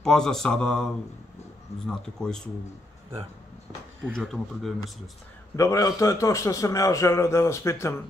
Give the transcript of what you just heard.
Pa za sada znate koji su budžetom opredeljene sredstva. Dobro, evo to je to što sam ja želeo da vas pitam.